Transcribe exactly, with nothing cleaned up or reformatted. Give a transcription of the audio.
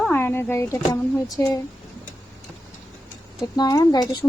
আয়ানের গাড়িটা কেমন হয়েছে? ঠিক না আয়ান, গাড়িটা?